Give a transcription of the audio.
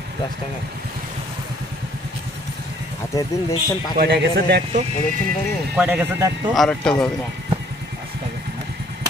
10 টাকা। হাতের দিন দেখছেন। কয়টা গেছে দেখ তো, কয়টা গেছে দেখ তো। আর একটা যাবে। 5টা গেছে না?